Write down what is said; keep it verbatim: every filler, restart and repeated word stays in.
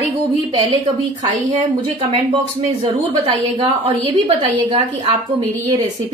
गोभी पहले कभी खाई है? मुझे कमेंट बॉक्स में जरूर बताइएगा और ये भी बताइएगा कि आपको मेरी ये रेसिपी।